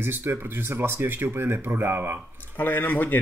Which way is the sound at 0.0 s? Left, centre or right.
Right.